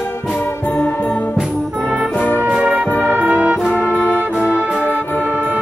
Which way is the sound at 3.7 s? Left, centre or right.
Left.